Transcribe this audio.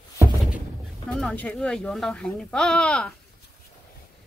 Nó non chơi ưa yuan tao hành đi ba.